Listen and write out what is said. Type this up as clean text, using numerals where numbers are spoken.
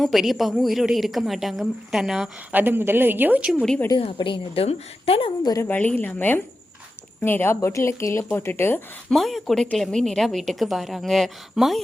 பெரியப்பாவும் உயிரோடு இருக்க மாட்டாங்க தனா, அதை முதல்ல யோசிச்சு முடிவெடு அப்படின்னதும் தனாவும் வேறு வழி இல்லாமல் நேராக பொட்டில் கீழே போட்டுட்டு மாயா கூட கிளம்பி நேராக வீட்டுக்கு வராங்க. மாயா.